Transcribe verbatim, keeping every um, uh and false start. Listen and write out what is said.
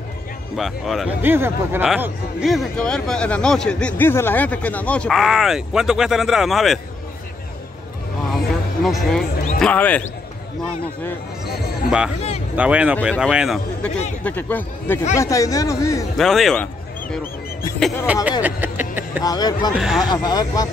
Va, órale. Dicen pues que en la ¿Ah? noche, dicen que va a haber en la noche, dice la gente que en la noche. Ay, ¿cuánto cuesta la entrada? ¿No sabes? Ah, no sé. No sabes. No, no sé. Va, está bueno pues, está bueno. De que, de que cuesta, de que cuesta dinero, sí. ¿De dónde iba? Pero, pero a ver, a ver cuánto, a, a ver cuánto.